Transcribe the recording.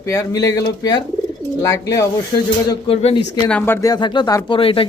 Pair মিলে গেল pair, লাগলে অবশ্যই যোগাযোগ করবেন, স্ক্রিনে নাম্বার দেওয়া থাকলো। তারপরে এটা।